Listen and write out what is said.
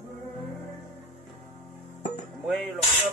Mơi lŏ.